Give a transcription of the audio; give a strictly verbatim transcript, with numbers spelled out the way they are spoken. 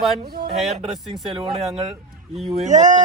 Hair dressing salon ഞങ്ങൾ ഈ U A.